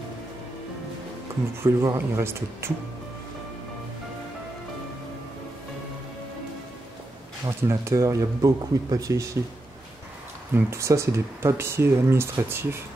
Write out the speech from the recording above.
Comme vous pouvez le voir, il reste tout. Ordinateur, il y a beaucoup de papiers ici. Donc tout ça, c'est des papiers administratifs.